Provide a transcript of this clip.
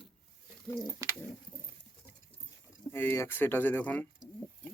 এই এক সেট আছে দেখুন।